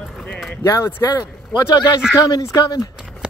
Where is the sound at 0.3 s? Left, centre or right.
Centre.